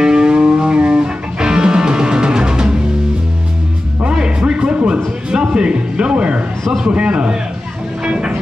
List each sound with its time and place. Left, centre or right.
0.0 s music: right
4.4 s music: right
4.8 s a sound: right
6.9 s a man's voice: right
8.0 s music: right